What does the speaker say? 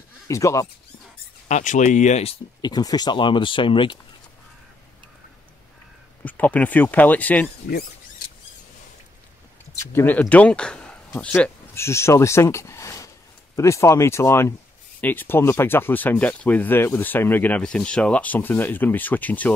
He's got that, actually, he can fish that line with the same rig. Just popping a few pellets in. Yep. Giving it a dunk. That's it. Just so they sink. But this 5 metre line, it's plumbed up exactly the same depth with the same rig and everything, so that's something that is going to be switching to.